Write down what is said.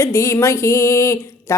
தீமஹி.